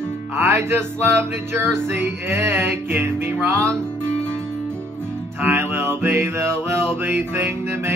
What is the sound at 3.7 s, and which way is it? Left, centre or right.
Music, centre.